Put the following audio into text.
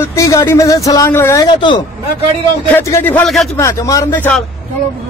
चलती गाड़ी में से छलांग लगाएगा तू? मैं गाड़ी रोक। खिंच गड्डी, फल खिंच, मैं मारन दे छाल। चलो।